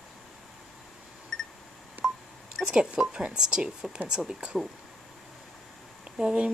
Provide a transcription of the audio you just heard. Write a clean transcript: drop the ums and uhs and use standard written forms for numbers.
Let's get footprints too. Footprints will be cool. Do we have any